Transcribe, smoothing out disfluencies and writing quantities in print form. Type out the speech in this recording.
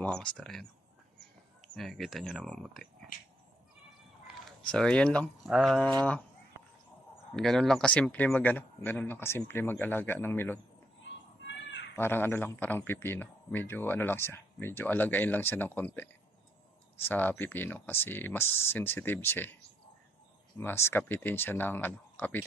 Mga master, yan. Ayan, kita nyo na mamuti. So, yan lang. Ganun lang kasimple mag-alaga ng melon. Parang ano lang, parang pipino. Medyo ano lang siya, medyo alagain lang siya ng konti sa pipino kasi mas sensitive siya eh. Mas kapitin siya ng ano, kapitin.